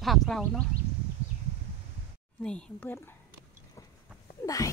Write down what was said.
ผักเราเนาะ นี่เพื่อน ได้